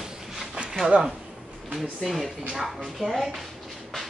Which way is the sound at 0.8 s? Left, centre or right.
Right.